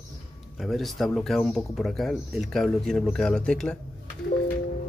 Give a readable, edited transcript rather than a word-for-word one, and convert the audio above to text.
A ver, está bloqueado un poco por acá, el cable tiene bloqueada la tecla.